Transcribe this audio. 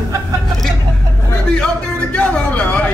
We be up there together. I'm like, oh